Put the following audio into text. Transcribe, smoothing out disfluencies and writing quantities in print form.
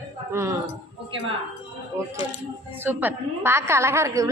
ம். ஓகேவா? Okay, super. பார்க்க அழகா இருக்கு.